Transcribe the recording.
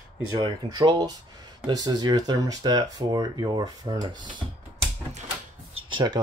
These are all your controls. This is your thermostat for your furnace. Let's check out.